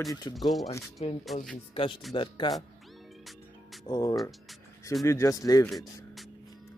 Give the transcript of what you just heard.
Ready to go and spend all this cash to that car, or should you just leave it?